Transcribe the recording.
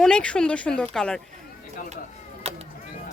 অনেক সুন্দর সুন্দর কালার।